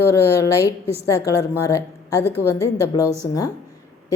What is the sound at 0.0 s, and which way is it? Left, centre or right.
A woman's voice, centre.